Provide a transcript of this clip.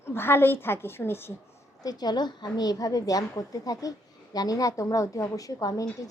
ভালোই থাকে শুনেছি। তো চলো আমি এভাবে ব্যায়াম করতে থাকি, জানি না তোমরা অতি অবশ্যই কমেন্টে।